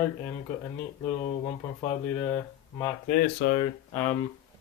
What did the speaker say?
And got a neat little 1.5 litre mark there. So.